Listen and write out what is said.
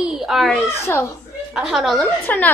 Alright, so hold on, let me turn down.